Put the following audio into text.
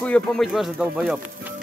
Хуй ее помыть можно, долбоеб.